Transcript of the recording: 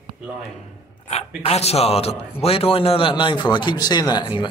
Lime. Attard. Where do I know that name from? I keep seeing that anyway.